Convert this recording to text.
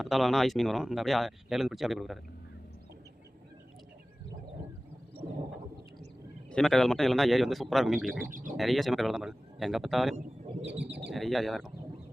மற்ற வாங்கினா ஐஸ் மீன் வரும். இங்கே அப்படியே ஏரியிலேருந்து பிடிச்சி அப்படியே கொடுக்குறாரு. சீமக்கருவேல் மட்டும் இல்லைன்னா ஏரி வந்து சூப்பராக இருக்கும் மீன் பிடிக்கிறதுக்கு. நிறைய சீமக்கருவேல் தான் பாருங்க, எங்கே பார்த்தாலும் நிறைய அதே தான் இருக்கும்.